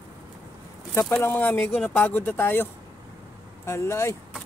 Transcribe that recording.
Isa pa lang mga amigo, napagod na tayo. Halay.